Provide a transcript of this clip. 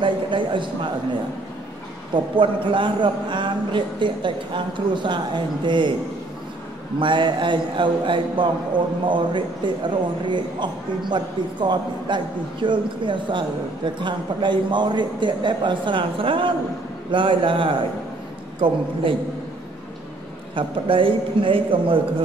ដីក្តីឲ្យស្មើគ្នា។ ប្រពន្ធខ្លះរាប់អានរាក់ទាក់តែខាងគ្រួសារឯងទេ ម៉ែឯងឪឯងបងប្អូនមករាក់ទាក់រស់រាយអស់ពីមាត់ពីកពីដៃពីជើងគ្មានសល់ តែខាងប្តីមករាក់ទាក់ដែរបើស្រាលស្រាលឡើយឡើយ។ កុំភ្លេចថាប្តីភ្នែកក៏មើលឃើញ។